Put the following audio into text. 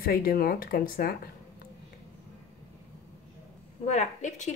Feuilles de menthe comme ça. Voilà, les petits.